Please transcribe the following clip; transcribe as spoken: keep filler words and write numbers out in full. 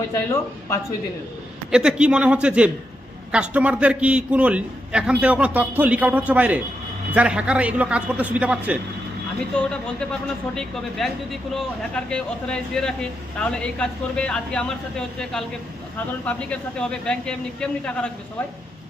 চাইলো পাঁচ ছয় দিনের। এতে কি মনে হচ্ছে যে কাস্টমারদের কি কোনো এখান থেকে কোনো তথ্য লিক আউট হচ্ছে বাইরে, যারা হ্যাকাররা এগুলো কাজ করতে সুবিধা পাচ্ছে? আমি তো ওটা বলতে পারবো না সঠিক, তবে ব্যাংক যদি কোনো হ্যাকারকে অথরাইজ দিয়ে রাখে তাহলে এই কাজ করবে। আজকে আমার সাথে হচ্ছে, কালকে সাধারণ পাবলিকের সাথে হবে। ব্যাংকে এমনি কেমনি টাকা রাখবে সবাই?